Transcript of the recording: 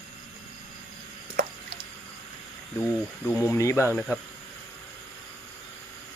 ดูมุมนี้บ้างนะครับ